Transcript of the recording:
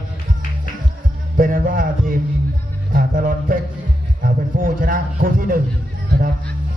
เป็นนั้นว่าทีมตะลอนเป็กเป็นผู้ชนะคู่ที่1นะครับ